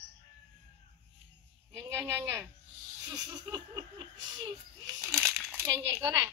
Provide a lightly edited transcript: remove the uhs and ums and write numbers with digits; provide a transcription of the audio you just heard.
Nyanyi, nyanyi. Nyanyi ko na.